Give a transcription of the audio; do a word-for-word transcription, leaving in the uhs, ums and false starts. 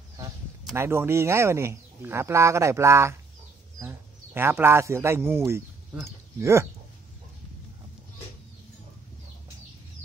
นายดวงดีไงวันนี้หาปลาก็ได้ปลา ไปหาปลาเสือกได้งูอีก เนื้อ